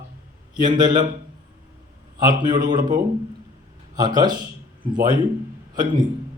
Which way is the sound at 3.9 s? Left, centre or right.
Centre.